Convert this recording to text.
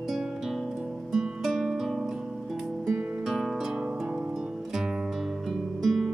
(no speech)